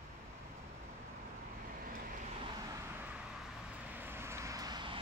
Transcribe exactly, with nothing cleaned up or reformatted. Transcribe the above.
(no speech)